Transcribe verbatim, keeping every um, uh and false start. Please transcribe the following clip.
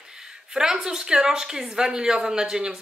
Francuskie rożki z waniliowym nadzieniem z